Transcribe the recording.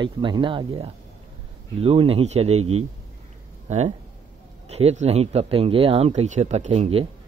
एक महीना आ गया, लू नहीं चलेगी, हैं, खेत नहीं तपेंगे, आम कैसे पकेंगे।